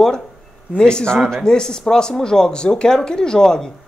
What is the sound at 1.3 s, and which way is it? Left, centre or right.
Speech, centre.